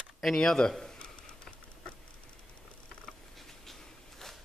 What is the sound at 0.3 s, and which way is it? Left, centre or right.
Speech, centre.